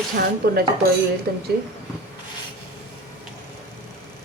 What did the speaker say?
छान पुरणाची पोळी येईल तुमची.